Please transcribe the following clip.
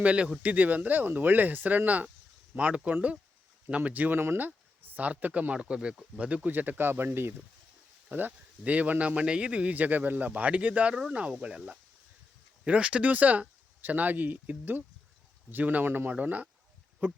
ಮೇಲೆ ಹುಟ್ಟಿದ್ದೀವಿ ಅಂದರೆ ಒಂದು ಒಳ್ಳೆಯ ಹೆಸರನ್ನು ಮಾಡಿಕೊಂಡು ನಮ್ಮ ಜೀವನವನ್ನು ಸಾರ್ಥಕ ಮಾಡ್ಕೋಬೇಕು. ಬದುಕು ಜಟಕಾ ಬಂಡಿ ಇದು, ಹೌದಾ? ದೇವನ ಮನೆ ಇದು ಈ ಜಗವೆಲ್ಲ, ಬಾಡಿಗೆದಾರರು ನಾವುಗಳೆಲ್ಲ. ಇರೋಷ್ಟು ದಿವಸ ಚೆನ್ನಾಗಿ ಇದ್ದು ಜೀವನವನ್ನು ಮಾಡೋಣ.